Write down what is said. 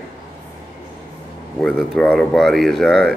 Where the throttle body is at.